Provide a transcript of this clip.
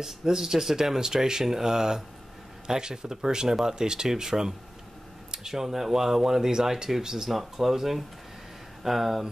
This is just a demonstration, actually for the person I bought these tubes from, showing that one of these eye tubes is not closing.